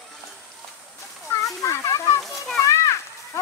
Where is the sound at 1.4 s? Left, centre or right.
Left.